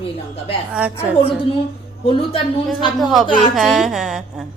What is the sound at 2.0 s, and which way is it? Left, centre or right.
Speech, left.